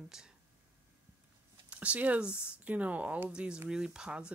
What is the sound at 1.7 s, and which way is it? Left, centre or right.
Speech, centre.